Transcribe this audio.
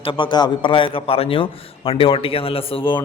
സെറ്റപ്പൊക്കെ അഭിപ്രായമൊക്കെ പറഞ്ഞു. വണ്ടി ഓട്ടിക്കാൻ നല്ല സുഖമുണ്ട്.